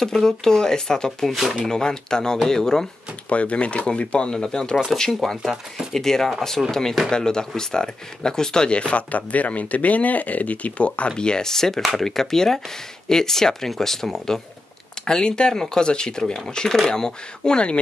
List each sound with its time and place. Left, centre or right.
0.0 s speech: centre
1.2 s speech: centre
1.6 s speech: centre
3.3 s speech: left
9.1 s speech: left